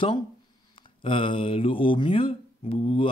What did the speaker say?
temps, au mieux, ou